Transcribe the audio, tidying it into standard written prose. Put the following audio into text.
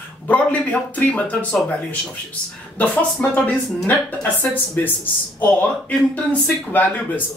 Broadly, we have three methods of valuation of shares. The first method is net assets basis or intrinsic value basis.